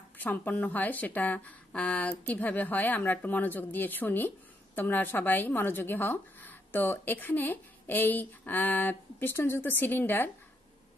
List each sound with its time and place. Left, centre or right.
0.2 s speech: left